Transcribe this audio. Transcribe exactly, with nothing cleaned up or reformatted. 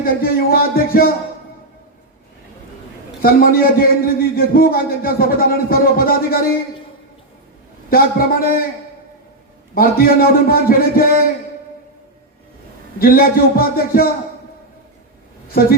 त्यांचे युवा अध्यक्ष सन्माननीय जयेंद्रजी देशमुख आणि त्यांच्यासोबत आलेले सर्व पदाधिकारी, त्याचप्रमाणे भारतीय नवनिर्माण सेनेचे जिल्ह्याचे उपाध्यक्ष सचिन.